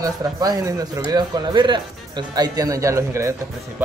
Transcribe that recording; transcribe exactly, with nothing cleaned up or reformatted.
Nuestras páginas y nuestros videos con la birria, pues ahí tienen ya los ingredientes principales.